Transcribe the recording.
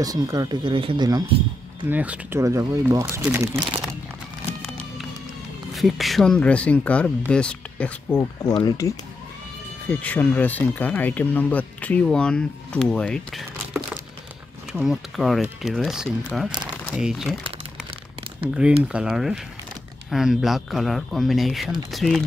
Racing কারটিকে রেখে দিলাম। Next চলে যাব এই বক্সটির দিকে। Fiction racing car, best export quality fiction racing car, item number 3128। চমৎকার একটি রেসিং কার, এই যে গ্রিন কালারের and black colour combination, 3।